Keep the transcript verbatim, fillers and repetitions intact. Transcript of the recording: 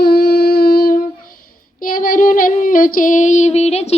ఎవరు నన్ను చేయి విడచి.